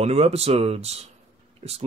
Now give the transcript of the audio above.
All new episodes.